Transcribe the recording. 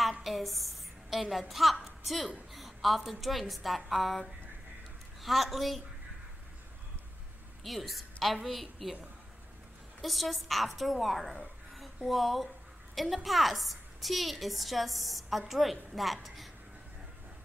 That is in the top two of the drinks that are highly used every year. It's just after water. Well, in the past, tea is just a drink that.